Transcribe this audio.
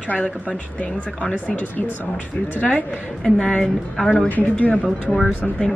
Try like a bunch of things, like honestly just eat so much food today. And then I don't know, we're thinking of doing a boat tour or something.